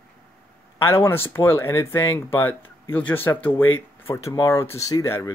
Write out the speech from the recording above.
I don't want to spoil anything, but you'll just have to wait for tomorrow to see that review.